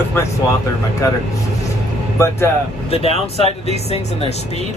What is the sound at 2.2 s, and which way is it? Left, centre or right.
Speech, centre.